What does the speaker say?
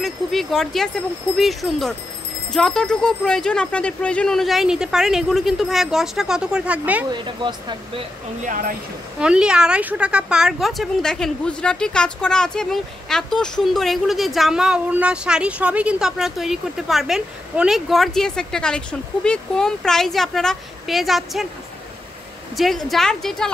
খুবই গর্জিয়াস এবং খুবই সুন্দর। যতটুকু প্রয়োজন আপনাদের প্রয়োজন অনুযায়ী নিতে পারেন। এগুলো কিন্তু ভাইয়া গজটা কত করে থাকবে? এটা গজ থাকবে অনলি 250। অনলি 250 টাকা পার গজ। এবং দেখেন গুজরাটি কাজ করা আছে এবং এত সুন্দর, এগুলো দিয়ে জামা, ওড়না, শাড়ি সবই কিন্তু আপনারা তৈরি করতে পারবেন। অনেক গর্জিয়াস একটা কালেকশন, খুবই কম প্রাইসে আপনারা পেয়ে যাচ্ছেন। যে যার যেটা।